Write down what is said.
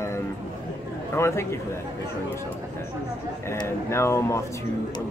I want to thank you for that, for showing yourself like that. And now I'm off to